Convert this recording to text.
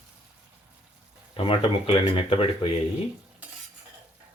టమాటా ముక్కలన్నీ మెత్తబడిపోయాయి.